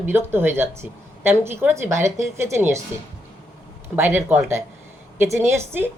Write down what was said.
বিরক্ত হয়ে যাচ্ছি। তাই আমি কী করেছি, বাইরের থেকে কেচে নিয়ে এসেছি, বাইরের কলটায় কেচে নিয়ে এসেছি।